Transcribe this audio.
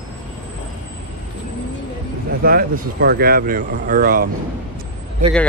I thought this was Park Avenue, or I think I